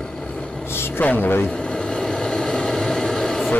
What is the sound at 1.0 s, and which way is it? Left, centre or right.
Speech, left.